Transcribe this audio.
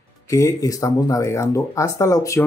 Que estamos navegando hasta la opción.